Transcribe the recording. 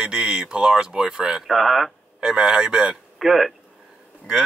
D, Pilar's boyfriend. Uh-huh. Hey man, how you been? Good. Good.